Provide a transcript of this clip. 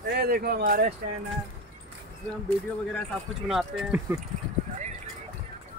ये देखो हमारा स्टैंड है, इसमें हम वीडियो वगैरह सब कुछ बनाते हैं।